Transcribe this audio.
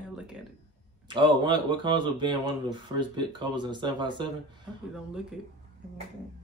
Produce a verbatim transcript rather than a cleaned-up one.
Look at it. Oh, what, what comes with being one of the first big couples in the seven five seven? I really don't look at it.